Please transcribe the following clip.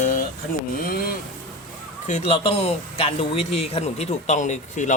ขนุน คือเราต้องการดูวิธีขนุนที่ถูกต้องนี่คือเรา